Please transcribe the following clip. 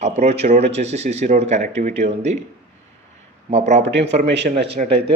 Approach road వచ్చేసి CC road connectivity ఉంది. మా ప్రాపర్టీ ఇన్ఫర్మేషన్ నచ్చినట్టయితే.